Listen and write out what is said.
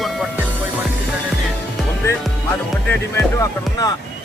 పట్టుకెళ్ళిపోయే పరిస్థితి అనేది ఉంది. మాది ఒకటే డిమాండ్, అక్కడ ఉన్న.